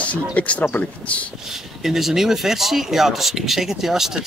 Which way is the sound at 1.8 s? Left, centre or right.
Centre.